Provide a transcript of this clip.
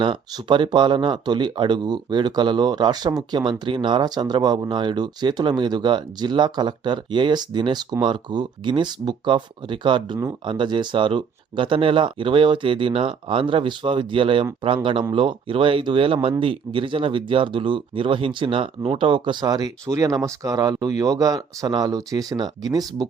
సుపరిపాలన తొలి అడుగు వేడుకలలో రాష్ట్ర ముఖ్యమంత్రి నారా చంద్రబాబు నాయుడు చేతుల మీదుగా జిల్లా కలెక్టర్ ఏఎస్ దినేష్ కుమార్ కు Guinness book of రికార్డును అందజేశారు. గత నెల 20వ తేదీన ఆంధ్ర విశ్వవిద్యాలయం ప్రాంగణంలో 25,000 మంది గిరిజన విద్యార్థులు నిర్వహించిన 101సారి సూర్య నమస్కారాలు, యోగాసనాలు చేసిన గిన్నిస్ బుక్.